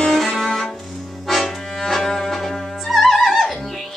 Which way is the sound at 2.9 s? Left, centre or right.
Centre.